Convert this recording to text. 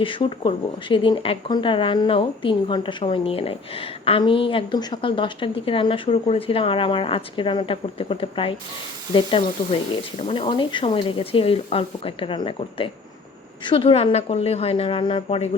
Shoot করব সেদিন 1 ঘন্টা রান্নাও 3 ঘন্টা সময় নিয়ে নেয়। আমি একদম সকাল 10টার দিকে রান্না শুরু করেছিলাম, আর আমার আজকের রান্নাটা করতে করতে প্রায় 1:30টার মতো হয়ে গিয়েছিল। মানে অনেক সময় লেগেছে ওই অল্প কয়েকটা রান্না করতে। শুধু রান্না করলে হয় না, রান্নার পর এগুলো।